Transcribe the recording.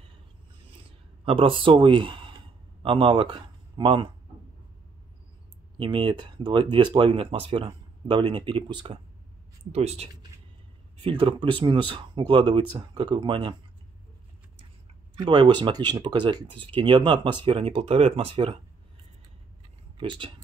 Образцовый аналог МАН имеет 2,5 атмосферы давления перепуска. То есть фильтр плюс-минус укладывается, как и в МАНе. 2,8 отличный показатель. Все-таки не одна атмосфера, не полторы атмосферы. То есть